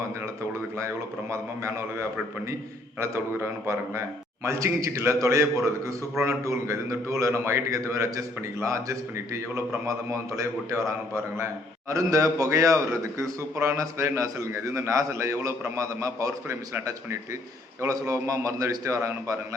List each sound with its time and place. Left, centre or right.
1.3 s a man's voice: right
17.8 s a man's voice: right